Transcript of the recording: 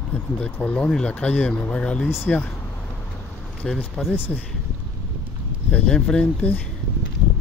Entre Colón y la calle de Nueva Galicia. ¿Qué les parece? Y allá enfrente.